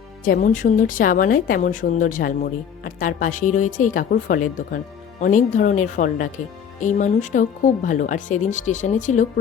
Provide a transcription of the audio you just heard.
যেমন সুন্দর চা বানায় তেমন সুন্দর ঝালমুড়ি। আর তার পাশেই রয়েছে এই কাকুর ফলের দোকান, অনেক ধরনের ফল রাখে। এই মানুষটাও খুব ভালো। আর সেদিন স্টেশনে ছিল।